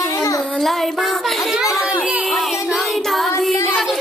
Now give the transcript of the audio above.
मलाई।